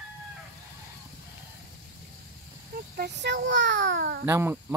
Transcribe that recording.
Pasawa. Nang.